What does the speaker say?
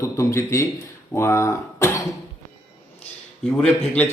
तुमची ती युरिया फेकल्याच्या.